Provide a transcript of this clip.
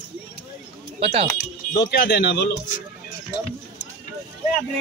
बताओ। दो क्या देना बोलो।